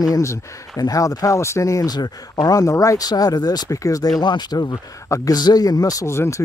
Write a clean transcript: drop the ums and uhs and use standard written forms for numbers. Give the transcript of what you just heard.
And how the Palestinians are on the right side of this because they launched over a gazillion missiles into